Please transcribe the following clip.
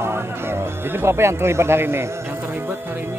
Gitu. Jadi berapa yang terlibat hari ini? Yang terlibat hari ini.